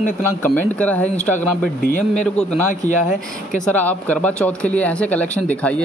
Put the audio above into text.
ने इतना कमेंट करा है इंस्टाग्राम पे, डीएम मेरे को इतना किया है कि सर आप करवा चौथ के लिए ऐसे कलेक्शन दिखाइए।